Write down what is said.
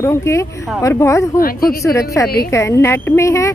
के और बहुत खूबसूरत फैब्रिक है, नेट में है।